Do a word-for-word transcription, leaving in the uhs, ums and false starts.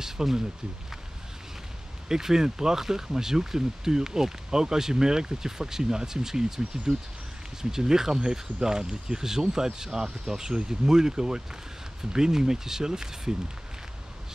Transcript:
Van de natuur. Ik vind het prachtig, maar zoek de natuur op. Ook als je merkt dat je vaccinatie misschien iets met je doet, iets met je lichaam heeft gedaan, dat je gezondheid is aangetast, zodat het moeilijker wordt verbinding met jezelf te vinden.